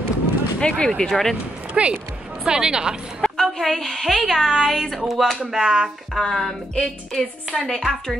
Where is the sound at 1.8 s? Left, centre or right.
Right.